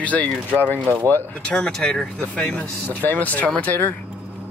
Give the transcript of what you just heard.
You say you're driving the what? The Terminator, the famous Terminator?